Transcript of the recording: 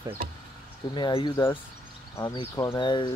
Tú me ayudas a mí con el.